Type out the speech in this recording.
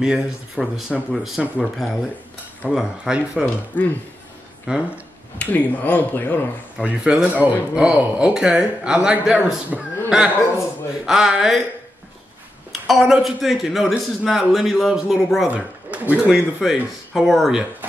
Mia is for the simpler palate. Hold on, how you feeling? Huh? I need to get my own plate. Hold on. Oh, you feeling? Oh, okay. I like that response. All right. Oh, I know what you're thinking. No, this is not Lenny Love's little brother. We cleaned the face. How are you?